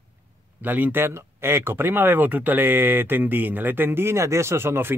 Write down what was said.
Dall'interno, ecco, prima avevo tutte le tendine adesso sono finite.